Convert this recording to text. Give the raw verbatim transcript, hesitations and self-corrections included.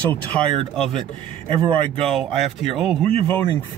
So tired of it. Everywhere I go, I have to hear, oh, who are you voting for?